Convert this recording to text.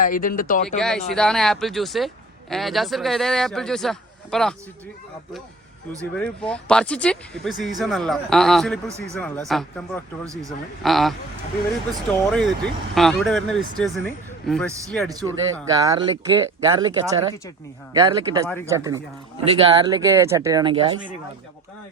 ഇതുണ്ട് തോട്ടം. ഇതാണ് ആപ്പിൾ ജ്യൂസ്. ജാസിർ, ഏതേത് ആപ്പിൾ ജ്യൂസാ പറ. ജ്യൂസ് ഇവരിപ്പോ പറിച്ചിച്ച്. ഇപ്പൊ സീസൺ അല്ല, ആക്ച്വലി ഇപ്പൊ സീസൺ അല്ല, September October season. ആ ആ അപ്പൊ ഇവരിപ്പോ സ്റ്റോർ ചെയ്തിട്ട് ഇവിടെ വരുന്ന വിസിറ്റേഴ്സിന് ഫ്രഷ്ലി അടിച്ചു കൊടുക്കുന്ന. ഗാർലിക് അച്ചാർ, ഗാർലിക് ചട്നി. ഇത് ഗാർലിക് ചട്നിയാണ് ഗ്യാസ്.